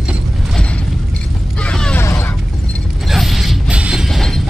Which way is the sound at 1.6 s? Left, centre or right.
Centre.